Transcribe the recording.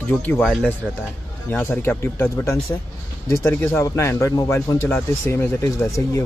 जो कि वायरलेस रहता है। यहाँ सारी captive touch buttons है। जिस तरीके से आप अपना Android mobile phone चलाते हैं same as it is वैसे ही ये।